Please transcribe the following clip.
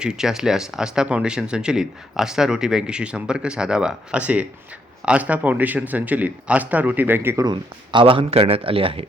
इच्छा असल्यास आस्था फाउंडेशन संचलित आस्था रोटी बँकेशी संपर्क साधावा, असे आस्था फाउंडेशन संचलित आस्था रोटी बँकेकडून आवाहन करण्यात आले आहे.